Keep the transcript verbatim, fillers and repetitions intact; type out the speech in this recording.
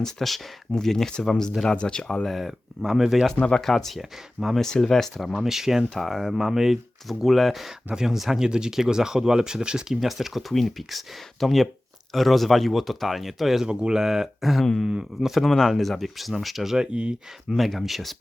Też mówię, nie chcę wam zdradzać, ale mamy wyjazd na wakacje, mamy Sylwestra, mamy święta, e, mamy w ogóle nawiązanie do Dzikiego Zachodu, ale przede wszystkim miasteczko Twin Peaks. To mnie rozwaliło totalnie. To jest w ogóle no, fenomenalny zabieg, przyznam szczerze, i mega mi się.